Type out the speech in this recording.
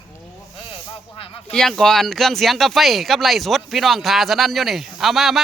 อิหยังก่ออันเครื่องเสียงกับไฟกับไลฟ์สด พี่น้องถ่าสนั่นอยู่นี่ เอามา มา